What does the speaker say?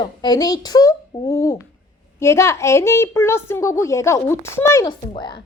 Na2O. 얘가 Na 플러스인 거고 얘가 O2 마이너스인 거야.